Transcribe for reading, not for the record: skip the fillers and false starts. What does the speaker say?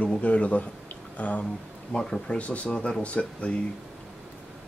We'll go to the microprocessor. That'll set the